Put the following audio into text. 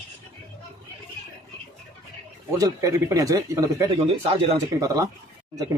Original battery fit பண்ணியாச்சு. இப்போ இந்த பேட்டரிக்கு வந்து சார்ஜ் ஏதாவது செக் பண்ணி பார்த்துலாம். செக் பண்ணி.